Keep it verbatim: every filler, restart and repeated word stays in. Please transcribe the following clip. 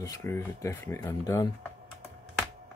The screws are definitely undone.